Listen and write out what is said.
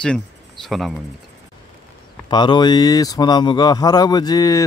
찐 소나무입니다. 바로 이 소나무가 할아버지